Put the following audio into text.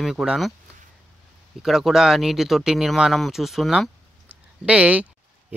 కూడాను. ఇక్కడ కూడా నీటి తొట్టి నిర్మాణం చూస్తున్నాం. అంటే.